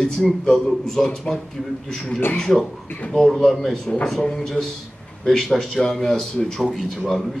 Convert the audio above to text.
Zeytin dalı uzatmak gibi bir düşüncemiz yok. Doğrular neyse onu savunacağız. Beşiktaş camiası çok itibarlı bir